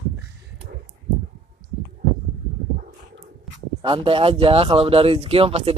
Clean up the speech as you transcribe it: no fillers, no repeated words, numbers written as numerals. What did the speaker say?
Santai aja, kalau udah rezeki mah pasti.